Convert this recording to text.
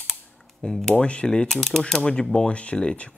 Um bom estilete, o que eu chamo de bom estilete?